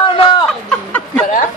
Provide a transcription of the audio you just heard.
No. Pará.